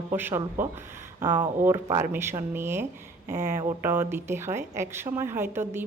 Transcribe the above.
স্বল্প ওর পারমিশন নিয়ে ওটাও দিতে হয়। এক সময় হয়তো।